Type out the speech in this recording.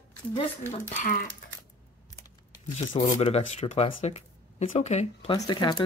This is the pack. It's just a little bit of extra plastic. It's okay. Plastic happens.